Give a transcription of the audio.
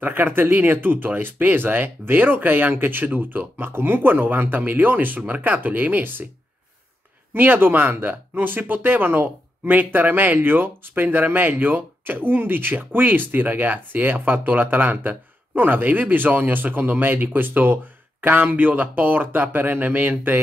Tra cartellini e tutto l'hai spesa, eh? Vero che hai anche ceduto, ma comunque 90 milioni sul mercato li hai messi. Mia domanda, non si potevano mettere meglio? Spendere meglio? Cioè 11 acquisti, ragazzi, ha fatto l'Atalanta. Non avevi bisogno, secondo me, di questo cambio da porta perennemente.